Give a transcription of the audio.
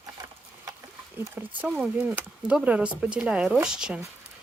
І при цьому він добре розподіляє розчин.